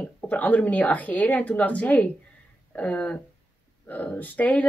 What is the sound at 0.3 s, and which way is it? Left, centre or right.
Speech, left.